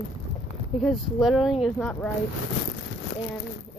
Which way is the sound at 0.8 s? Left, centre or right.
Centre.